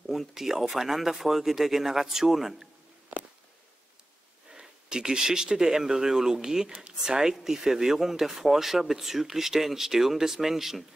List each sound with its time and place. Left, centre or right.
0.3 s speech: centre
4.5 s speech: right; by 10.9 s centre